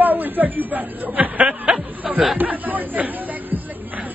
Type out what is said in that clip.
I will take you back to your